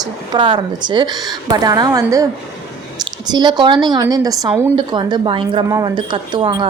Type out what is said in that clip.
சூப்பராக இருந்துச்சு. பட் ஆனால் வந்து சில குழந்தைங்க வந்து இந்த சவுண்டுக்கு வந்து பயங்கரமாக வந்து கத்துவாங்க.